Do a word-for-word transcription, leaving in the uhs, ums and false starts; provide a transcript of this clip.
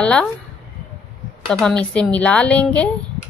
तब हम इसे मिला लेंगे।